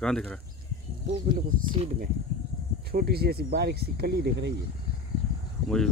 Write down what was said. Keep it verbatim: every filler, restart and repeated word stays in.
कहाँ दिख रहा है? वो बिल्कुल सीड में छोटी सी ऐसी बारीक सी कली दिख रही है। मुझे।